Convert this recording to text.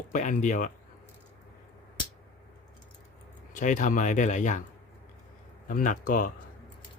ไปอันเดียวอะ ใช้ทำอะไรได้หลายอย่าง น้ำหนักก็